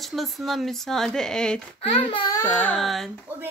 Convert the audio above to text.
Açmasına müsaade et. Lütfen. O.